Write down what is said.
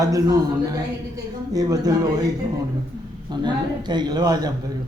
યાદનું ને એ બધું હોય અને કંઈક લવાજમ કર્યું.